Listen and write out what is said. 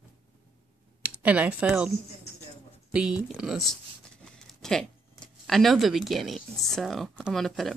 And I failed. B in this. Okay. I know the beginning, so I'm gonna put it.